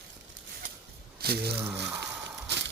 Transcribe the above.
이야.